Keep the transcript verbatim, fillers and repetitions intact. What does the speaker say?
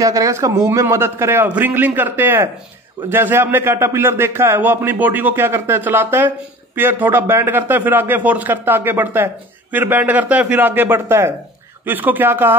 क्या करेगा, इसका मूव में मदद करेगा। व्रिंगलिंग करते हैं, जैसे आपने कैटरपिलर देखा है, वो अपनी बॉडी को क्या करता है, चलाता है, फिर थोड़ा बैंड करता है, फिर आगे फोर्स करता है, आगे बढ़ता है, फिर बैंड करता है, फिर आगे बढ़ता है। तो इसको क्या कहा?